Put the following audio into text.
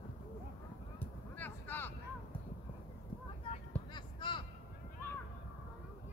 Nästa! Nästa!